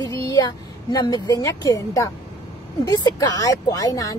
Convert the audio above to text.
Iria na mithenya 9. Ndisi kae kwai na.